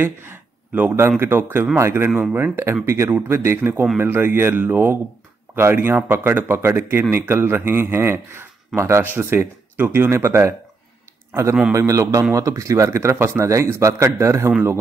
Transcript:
Lockdown के talk से migrant movement MP के रूट पे देखने को मिल रही है। लोग गाड़ियां पकड़ पकड़ के निकल रहे हैं महाराष्ट्र से, क्योंकि उन्हें पता है अगर मुंबई में लॉकडाउन हुआ तो पिछली बार की तरह फंस ना जाए, इस बात का डर है उन लोगों।